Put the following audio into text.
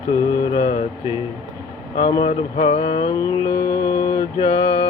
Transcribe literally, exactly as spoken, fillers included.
রাতে আমার ভাঙলো। যা।